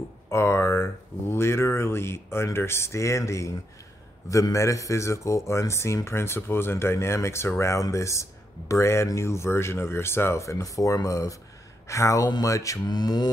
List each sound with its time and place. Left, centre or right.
0.3 s a man's voice: left
12.8 s mantra: left